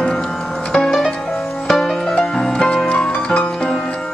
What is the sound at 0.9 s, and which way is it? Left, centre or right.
Music, centre.